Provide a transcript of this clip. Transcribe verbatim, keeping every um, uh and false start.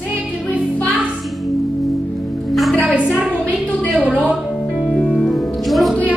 Sé que no es fácil atravesar momentos de dolor. Yo lo estoy